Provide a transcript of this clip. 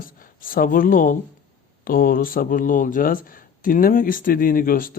Sabırlı ol. Doğru, sabırlı olacağız. Dinlemek istediğini göster.